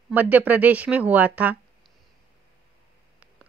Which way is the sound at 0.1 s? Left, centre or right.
Centre.